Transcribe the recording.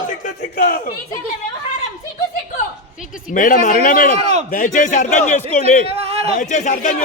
టీచర్ల వ్యవహారం సిగ్గు సిగ్గు. మేడం, అరుణ మేడం, దయచేసి అర్థం చేసుకోండి, దయచేసి అర్థం.